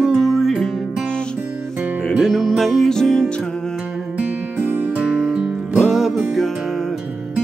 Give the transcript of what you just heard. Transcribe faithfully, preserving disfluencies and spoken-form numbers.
Glorious and an amazing time. The love of God.